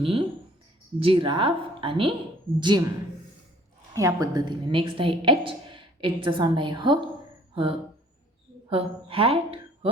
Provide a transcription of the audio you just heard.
Giraffe आणि gym या पद्धतीने. नेक्स्ट आहे एच. एचचा साऊंड आहे ह, ह, ह हॅट, ह.